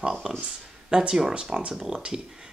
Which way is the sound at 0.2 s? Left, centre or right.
Right.